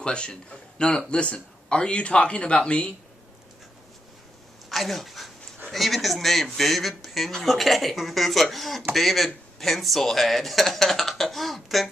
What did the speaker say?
Question. No, listen. Are you talking about me? I know. Even his name, David Penuel. Okay. It's like David Pencilhead.